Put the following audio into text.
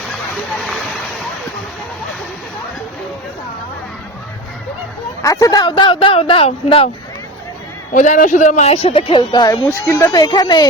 আচ্ছা দাও দাও দাও দাও দাও। ও যেন শুধু মায়ের সাথে খেলতে হয়, মুশকিলটা তো এখানে।